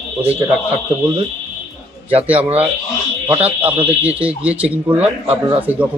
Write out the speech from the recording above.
ওদেরকে থাকতে বলবেন, যাতে আমরা হঠাৎ আপনাদের গিয়ে চেকিং করলাম, আপনারা সেই যখন।